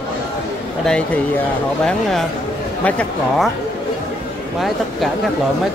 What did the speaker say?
Ở đây thì họ bán máy cắt cỏ, máy tất cả các loại máy.